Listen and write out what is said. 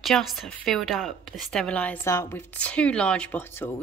Just filled up the steriliser with two large bottles.